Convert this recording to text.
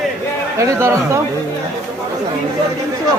এটি ধরুন তো।